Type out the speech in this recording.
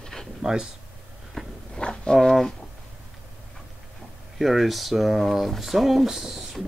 Nice. Here is the songs.